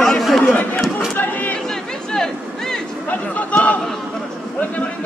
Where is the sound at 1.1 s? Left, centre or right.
Left.